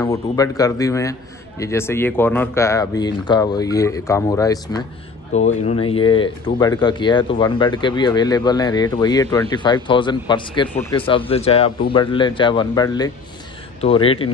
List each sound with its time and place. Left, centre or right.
0.0 s speech: centre
5.3 s speech: left